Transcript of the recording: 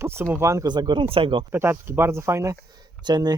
Podsumowanko za gorącego. Petardki bardzo fajne, ceny.